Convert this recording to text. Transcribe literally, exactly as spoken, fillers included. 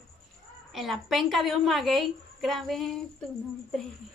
En la penca de un maguey grabé tu nombre.